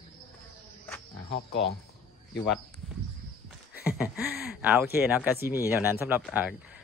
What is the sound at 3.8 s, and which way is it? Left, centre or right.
Speech, centre.